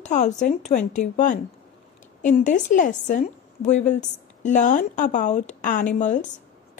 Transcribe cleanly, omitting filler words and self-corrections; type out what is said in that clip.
2021. In this lesson, we will learn about animals,